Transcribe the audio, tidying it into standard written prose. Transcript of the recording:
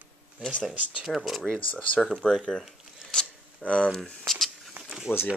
This thing is terrible at reading stuff. Circuit breaker. Was the